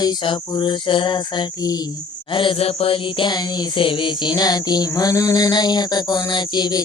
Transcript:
शहापूर शहरासाठी. अरे जपली त्याने सेवेची नाती, म्हणून नाही आता कोणाची.